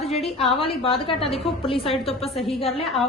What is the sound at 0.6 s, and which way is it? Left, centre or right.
A woman's voice, centre.